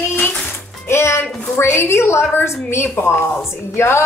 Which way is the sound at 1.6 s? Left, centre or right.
Left.